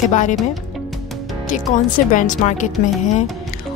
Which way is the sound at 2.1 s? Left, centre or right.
Centre.